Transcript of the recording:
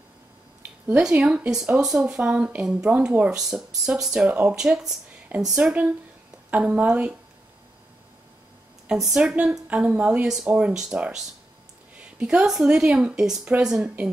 Lithium is also found in brown dwarf substellar objects and certain anomalous orange stars. Because lithium is present in